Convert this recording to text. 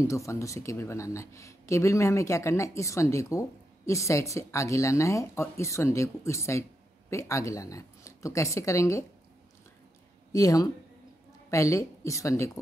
दो फंदों से केबल बनाना है। केबल में हमें क्या करना है, इस फंदे को इस साइड से आगे लाना है और इस फंदे को इस साइड पे आगे लाना है। तो कैसे करेंगे, ये हम पहले इस फंदे को।